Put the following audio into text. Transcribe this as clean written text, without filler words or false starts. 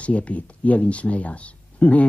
Iepīt, Ieviņa smējās. Nē,